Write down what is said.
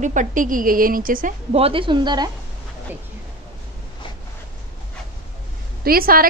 पूरी पट्टी की गई है नीचे से, बहुत ही सुंदर है। देखिए तो ये सारे।